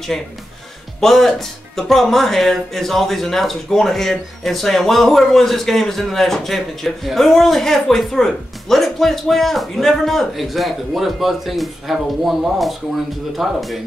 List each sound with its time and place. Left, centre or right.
1.0 s speech: centre